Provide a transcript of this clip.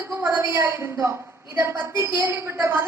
உதவியா இருந்தோம். இத பத்தி கேள்விப்பட்ட.